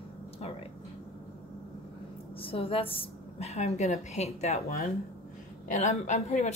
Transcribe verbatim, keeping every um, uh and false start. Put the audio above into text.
All right. So that's how I'm gonna paint that one. And I'm, I'm pretty much